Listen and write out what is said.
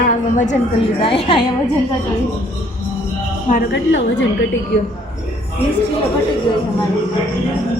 વજન કરી લીધા. અહીંયા વજન ઘટાડી. મારો કેટલો વજન ઘટી ગયો? 20 કિલો ઘટી ગયો છે મારો.